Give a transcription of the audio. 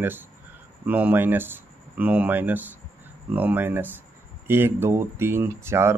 9 minus 9 minus 9 minus 1 2 3 4।